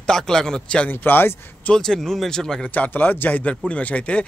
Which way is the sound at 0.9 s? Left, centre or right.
Left.